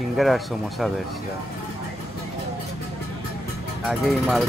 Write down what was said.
সিঙ্গারা আর সমোসা বেচরা। আগে এই মাল।